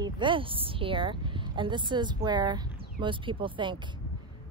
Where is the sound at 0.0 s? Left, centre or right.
Centre.